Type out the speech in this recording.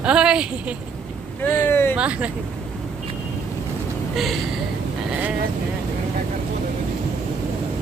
ओय. मला.